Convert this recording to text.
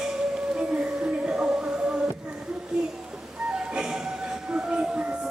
แม่นางก็เลยได้ออกมาขอทานเขากิน ก็เมตตาส